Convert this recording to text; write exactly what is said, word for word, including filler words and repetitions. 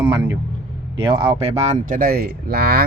ำมันอยู่ เดี๋ยวเอาไปบ้านจะได้ล้าง